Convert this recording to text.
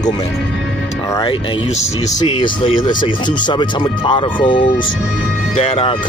All right, and you see it's they say two subatomic particles that are